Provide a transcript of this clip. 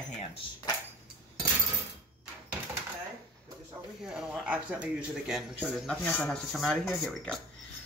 Hands. Okay, put this over here. I don't want to accidentally use it again. Make sure there's nothing else that has to come out of here. Here we go.